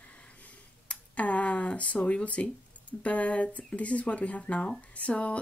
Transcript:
So we will see. But this is what we have now. So